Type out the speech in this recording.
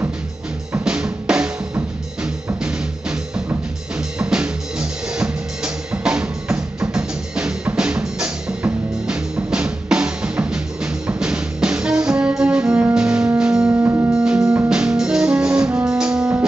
(no speech)